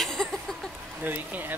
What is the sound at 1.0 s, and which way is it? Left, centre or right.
Speech, right.